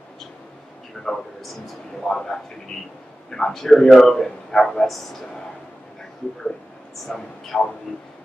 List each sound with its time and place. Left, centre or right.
1.0 s a man's voice: centre
7.1 s a man's voice: centre